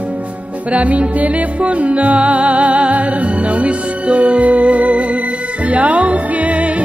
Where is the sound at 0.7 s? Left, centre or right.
Right.